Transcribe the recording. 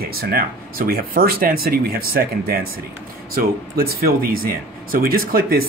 Okay, so we have first density, we have second density. So let's fill these in. So we just click this.